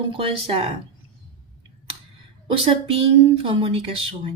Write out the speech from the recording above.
Tungkol sa usaping komunikasyon.